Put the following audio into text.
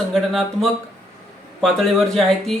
संघटनात्मक पातळीवर जी आहे ती.